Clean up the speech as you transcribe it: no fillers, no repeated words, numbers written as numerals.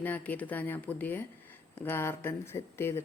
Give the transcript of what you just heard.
ആക്കിയിട്ട് ഞാൻ പുതിയ ഗാർഡൻ സെറ്റ് ചെയ്തിട്ടുണ്ട്.